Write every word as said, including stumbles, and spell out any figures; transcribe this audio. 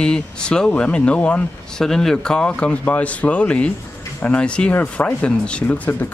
Slow, I mean, no one. Suddenly a car comes by slowly, and I see her frightened. She looks at the